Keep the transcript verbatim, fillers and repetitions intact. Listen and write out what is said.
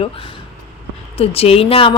তো যেই না আমার।